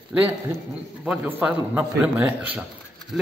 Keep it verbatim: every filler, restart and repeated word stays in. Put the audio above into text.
Le, voglio fare una premessa.